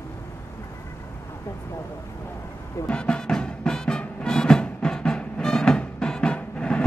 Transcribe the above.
(no speech)